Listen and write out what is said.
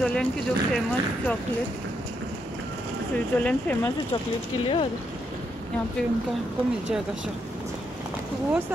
Switzerland की जो famous chocolate, Switzerland famous है चॉकलेट के लिए, और यहाँ पे उनका आपको मिल जाएगा शॉप। तो वो।